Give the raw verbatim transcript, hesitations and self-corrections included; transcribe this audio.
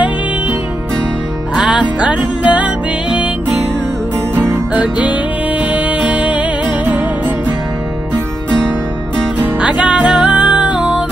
I started loving you again. I got over.